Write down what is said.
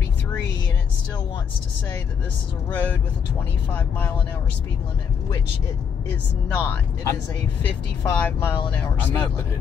And it still wants to say that this is a road with a 25 mile an hour speed limit, which it is not. It is a 55 mile an hour speed limit.